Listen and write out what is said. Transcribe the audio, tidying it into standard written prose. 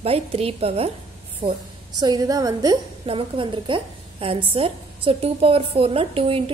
By 3 power 4. So இதுதான் வந்து நமக்கு வந்திருக்க answer. So 2 power 4னா 2 into